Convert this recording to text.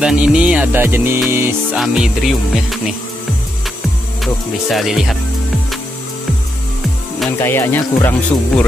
Dan ini ada jenis Amydrium ya nih. Tuh bisa dilihat. Dan kayaknya kurang subur